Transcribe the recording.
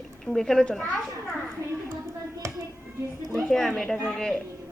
কিংবা এখানে চলে আসছে। দেখে আমি এটাকে।